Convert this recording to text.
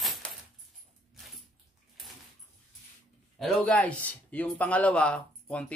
Hello guys, yung pangalawa, konti.